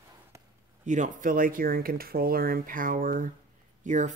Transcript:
You don't feel like you're in control or in power. You're